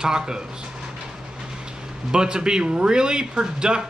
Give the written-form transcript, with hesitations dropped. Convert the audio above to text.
Tacos. But to be really productive.